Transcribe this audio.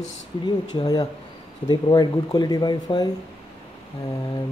Video. Yeah, so they provide good quality Wi-Fi and.